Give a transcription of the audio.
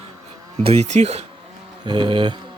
Дві цих.